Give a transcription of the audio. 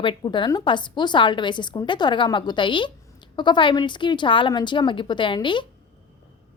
పెట్టుకుంటున్నాను. పసుపు, సాల్ట్ వేసేసుకుంటే త్వరగా మగ్గుతాయి. ఒక 5 మినిట్స్కి ఇవి చాలా మంచిగా మగ్గిపోతాయండి.